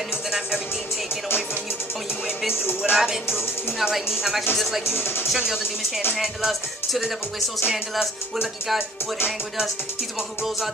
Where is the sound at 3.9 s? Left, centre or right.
Centre.